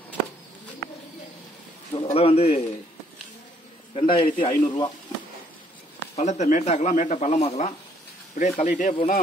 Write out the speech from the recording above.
இதோட விலை வந்து 2500 ரூபா. பள்ளத்தை மேட்டாக்கலாம், மேட்டை பள்ளமாக்கலாம். இப்படியே தள்ளிட்டே போனால்.